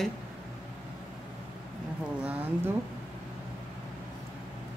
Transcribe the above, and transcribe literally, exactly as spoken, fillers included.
Enrolando.